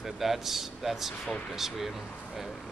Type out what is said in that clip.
That's the focus. We, you know,